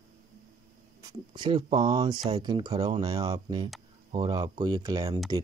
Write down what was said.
सिर्फ 5 सेकंड खड़ा होना है आपने और आपको ये क्लैम दे।